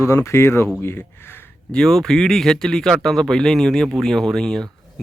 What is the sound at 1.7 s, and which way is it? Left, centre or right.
Speech, centre.